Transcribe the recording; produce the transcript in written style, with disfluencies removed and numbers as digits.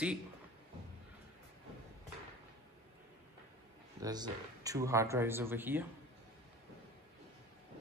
See, there's two hard drives over here.